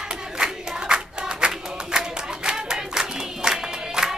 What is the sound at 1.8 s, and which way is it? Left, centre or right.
Singing, centre.